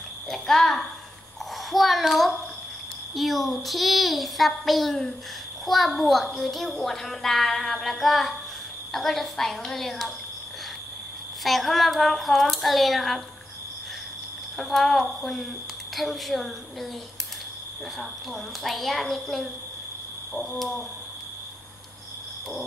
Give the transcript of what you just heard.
แล้วก็ ขั้วลบ อยู่ที่สปริงขั้วบวกอยู่ที่หัวธรรมดานะครับ แล้วก็ เราก็จะใส่เข้าไปเลยครับ ใส่เข้ามาพร้อมๆกันเลยนะครับ พร้อมๆกับคุณท่านผู้ชมเลย นะครับ ผมใส่ยากนิดนึง โอ้โห